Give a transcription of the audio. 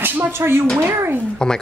How much are you wearing? Oh my